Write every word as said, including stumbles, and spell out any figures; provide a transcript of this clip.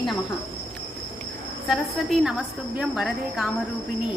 నమః. సరస్వతి నమస్తుభ్యం వరదే కామరూపిణి.